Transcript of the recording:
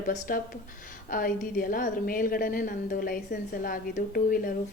Bus stop ಇದಿದೆಯಲ್ಲ, ಅದ್ರ ಮೇಲ್ಗಡೆನೇ ನಂದು licence ಎಲ್ಲ ಆಗಿದ್ದು, ಟೂ ವೀಲರು.